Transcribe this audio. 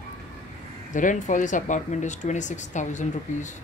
The rent for this apartment is 26,000 rupees.